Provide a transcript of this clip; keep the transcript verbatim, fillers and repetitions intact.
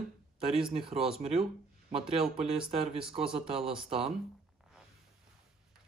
Та різних розмірів. Матеріал поліестер, віскоза та еластан.